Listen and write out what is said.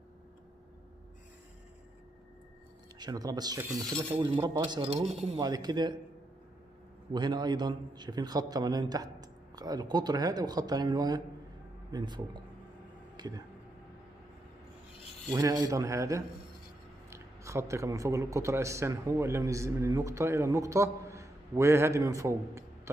عشان نطلع بس الشكل المثلث. أول المربع بس اوريه لكم، وبعد كده وهنا أيضا شايفين خط عملناه من تحت القطر هذا، وخط هنعمله من فوقه كده. وهنا أيضا هذا خط كمان من فوق القطر أساسا هو اللي من النقطة إلى النقطة، وهذا من فوق.